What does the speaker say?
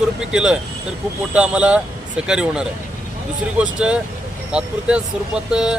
स्वरूपी केलं तर खूप मोठं आम्हाला सहकार्य होणार आहे. दुसरी गोष्ट, तात्पुरत्या स्वरूपात.